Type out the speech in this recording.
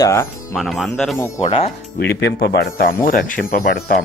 మనమందరము కూడా విడిపింపబడతాము, రక్షింపబడతాము.